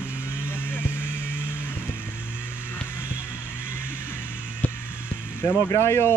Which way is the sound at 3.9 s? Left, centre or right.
Left.